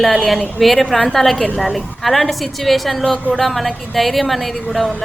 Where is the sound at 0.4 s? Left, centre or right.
Centre.